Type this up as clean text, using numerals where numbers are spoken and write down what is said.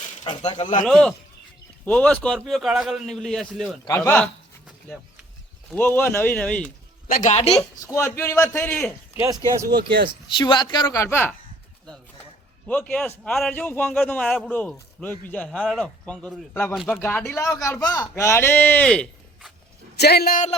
અડધા કલાક. હેલો, વો સ્કોર્પિયો કાળા કલર ની પેલી S11. કાળભા. વો નવી નવી. લે ગાડી સ્કોર્પિયો ની વાત થઈ રહી છે. કેશ કેશ, વો કેશ. શું વાત કરો કાળભા? વો કેશ. હા, રડજો, હું ફોન કર દઉં. મારા પૂડો લોહી પી જાય. હા, રડો, ફોન કરું. પેલા વનભા, ગાડી લાવો કાળભા. ગાડી. ચૈન લાવો.